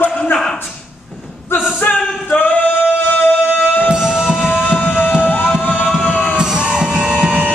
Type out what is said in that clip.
But not the center.